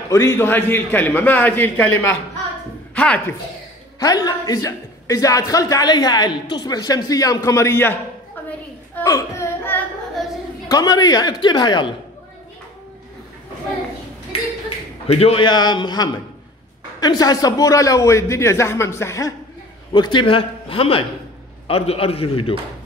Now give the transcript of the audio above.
أريد هذه الكلمة، ما هذه الكلمة؟ هاتف. هل إذا أدخلت عليها ال تصبح شمسية أم قمرية؟ قمرية. قمرية، اكتبها يلا. هدوء يا محمد. امسح السبورة لو الدنيا زحمة، امسحها واكتبها. محمد أرجو الهدوء.